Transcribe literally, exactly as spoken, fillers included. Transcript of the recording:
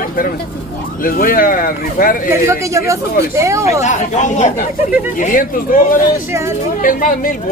Espérame. Les voy a rifar. Le digo que yo veo sus videos. quinientos dólares. Es más, mil.